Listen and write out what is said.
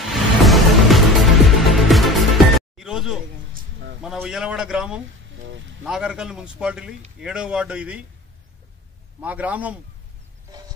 ఈరోజు మన ఉయ్యాలవాడ గ్రామం నాగర్కర్నూల్ మున్సిపాలిటీ 7వ వార్డు ఇది. మా గ్రామం.